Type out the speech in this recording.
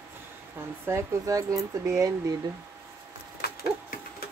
And cycles are going to be ended. Ooh.